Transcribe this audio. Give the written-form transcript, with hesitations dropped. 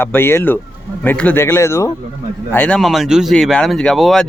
70 ఏళ్ళు మెట్లు దిగలేదు, అయినా మమ్మల్ని చూసి మేడ నుంచి గబగబా.